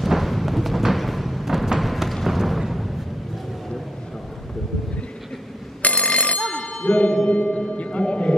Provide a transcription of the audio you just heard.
Dân.